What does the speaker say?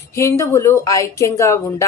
హిందువులు ఐక్యంగా.